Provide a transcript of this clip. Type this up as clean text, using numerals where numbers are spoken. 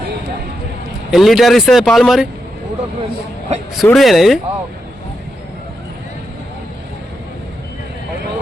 ఎన్ని లీటర్ ఇస్తుంది పాలు మరి? చూడుదేనా ఇది?